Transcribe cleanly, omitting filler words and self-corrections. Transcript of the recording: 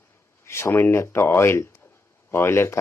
সামান্য একটা অয়েলের।